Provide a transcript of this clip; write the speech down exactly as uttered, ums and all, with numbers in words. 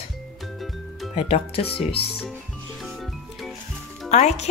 By Doctor Seuss. I